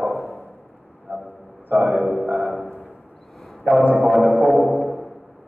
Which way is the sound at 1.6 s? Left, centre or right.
Right.